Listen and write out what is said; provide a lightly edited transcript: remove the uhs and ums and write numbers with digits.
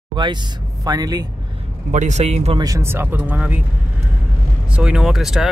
Guys finally बड़ी सही information आपको दूंगा मैं अभी। सो इनोवा क्रिस्टा है।